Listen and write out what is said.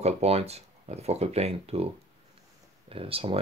Point, the focal plane to somewhere.